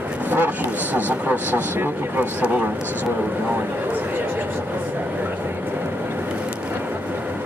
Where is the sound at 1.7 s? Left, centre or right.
Right.